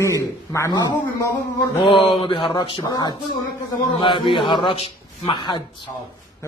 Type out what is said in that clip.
مع مين؟ مع بوبي، مع بوبي برضه. هو ما بيهرجش مع حد. أنا رحت له هناك كذا مرة. ما بيهرجش مع حد. حاضر.